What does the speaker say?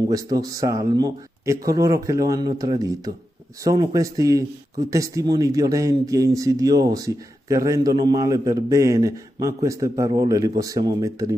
Questo salmo e coloro che lo hanno tradito. Sono questi testimoni violenti e insidiosi che rendono male per bene, ma queste parole li possiamo mettere in